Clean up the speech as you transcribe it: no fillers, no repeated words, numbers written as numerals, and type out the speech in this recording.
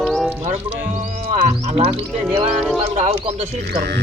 મારો બધો આ લાખ રૂપિયા લેવાના છે, મારું બધું આવું કામ તો શી જ કરવું?